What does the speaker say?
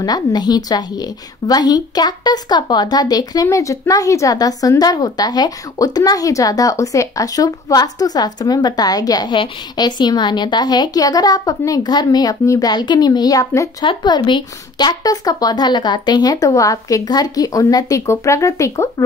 होना नहीं चाहिए। वहीं कैक्टस का पौधा देखने में जितना ही ज्यादा सुंदर होता है उतना ही ज्यादा उसे अशुभ वास्तुशास्त्र में बताया गया है। ऐसी मान्यता है कि अगर आप अपने घर में, अपनी बालकनी में या अपने छत पर भी कैक्टस का पौधा लगाते हैं तो वो आपके घर की उन्नति को, प्रगति को।